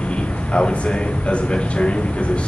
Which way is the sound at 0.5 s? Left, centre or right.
Centre.